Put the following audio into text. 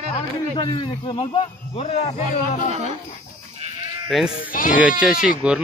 Friends ఇవి వచ్చేసి గొర్రెలు.